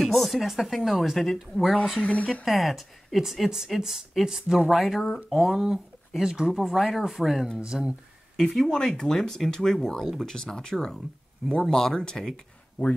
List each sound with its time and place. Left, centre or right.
0.0 s speech: centre
2.0 s speech: left
2.4 s speech: centre
8.4 s speech: centre